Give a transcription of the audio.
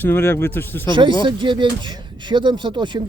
Numer jakby coś tu słabo było? 609 780.